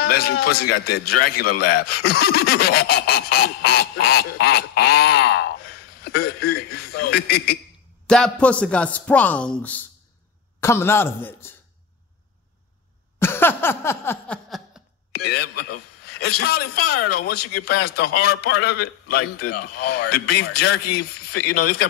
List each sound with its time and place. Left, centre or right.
0.0 s a man's voice: left
8.1 s a man's voice: centre
13.2 s a sound: centre
15.1 s a man's voice: left